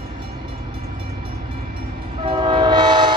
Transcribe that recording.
(no speech)